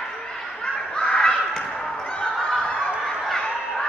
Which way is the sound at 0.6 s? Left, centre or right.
Left.